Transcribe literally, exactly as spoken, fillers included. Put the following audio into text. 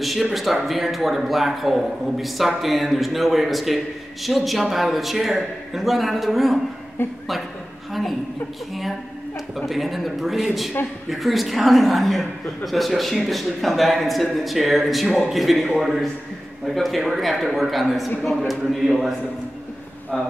The ship will start veering toward a black hole. We'll be sucked in. There's no way of escape. She'll jump out of the chair and run out of the room. Like, honey, you can't abandon the bridge. Your crew's counting on you. So she'll sheepishly come back and sit in the chair, and she won't give any orders. Like, okay, we're gonna have to work on this. We're going to remedial lessons. Uh,